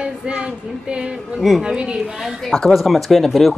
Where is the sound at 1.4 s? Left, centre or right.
Centre.